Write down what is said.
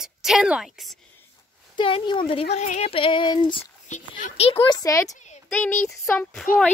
10 likes. Then you won't believe what happened. Igor said they need some prize.